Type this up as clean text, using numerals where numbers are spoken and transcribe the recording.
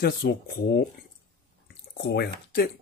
やつをこうやって。